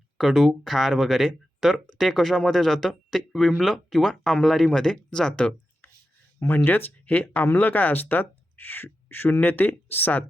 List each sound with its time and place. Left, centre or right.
0.2 s speech: centre
6.7 s speech: left